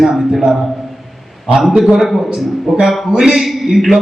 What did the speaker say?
మిత్రులారా, అందుకొరకు వచ్చిన ఒక కూలీ ఇంట్లో.